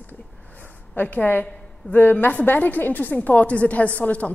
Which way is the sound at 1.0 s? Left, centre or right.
Left.